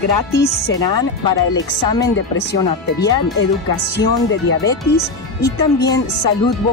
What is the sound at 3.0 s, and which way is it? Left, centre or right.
Music, centre.